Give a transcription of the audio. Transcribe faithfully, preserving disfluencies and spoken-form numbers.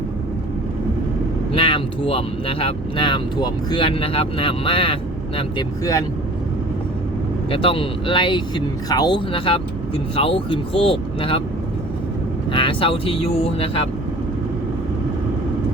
น้ำท่วมนะครับน้ำท่วมเขื่อนนะครับน้ำมาน้ำเต็มเขื่อน ก็ต้องไล่ขึ้นเขานะครับ ขึ้นเขาขึ้นโคกนะครับ หาเซาที่อยู่นะครับ